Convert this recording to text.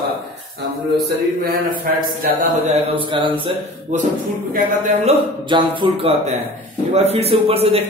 हम लोग शरीर में है ना फैट्स ज्यादा हो जाएगा, उस कारण से वो सब फूड को क्या कहते हैं हम लोग, जंक फूड कहते हैं। एक बार फिर से ऊपर से देखते।